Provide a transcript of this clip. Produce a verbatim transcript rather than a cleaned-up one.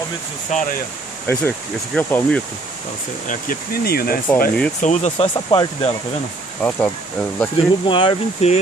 Palmito Jussara aí, ó. Esse, esse aqui é o palmito? Então, você, aqui é pequenininho, né? É o palmito. Você, vai, você usa só essa parte dela, tá vendo? Ah, tá. É daqui? Você derruba uma árvore inteira.